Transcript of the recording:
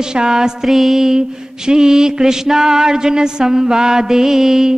शास्त्रे श्रीकृष्णार्जुन संवादे।